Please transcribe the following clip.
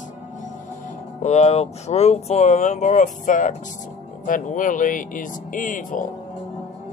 Where I will prove for a member of facts that Willy is evil.